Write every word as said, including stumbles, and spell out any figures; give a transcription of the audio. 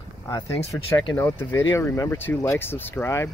Uh, thanks for checking out the video. Remember to like, subscribe.